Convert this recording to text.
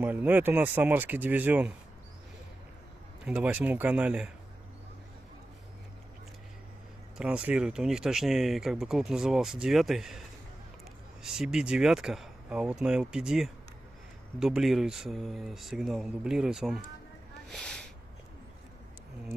Но это у нас Самарский дивизион на восьмом канале транслирует. У них, точнее, как бы клуб назывался девятый, CB девятка, а вот на LPD дублируется сигнал, дублируется он.